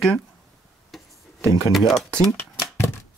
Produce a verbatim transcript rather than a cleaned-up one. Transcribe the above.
Den können wir abziehen.